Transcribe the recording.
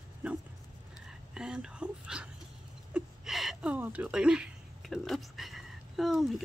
Nope. And hopefully, oh, I'll do it later. Goodness. Oh my goodness.